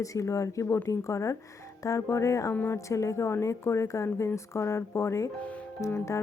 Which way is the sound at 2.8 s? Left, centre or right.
Left.